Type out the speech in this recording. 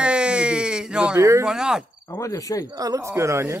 Hey, no, The beard? Why not? I want to shave. Oh, it looks good on you.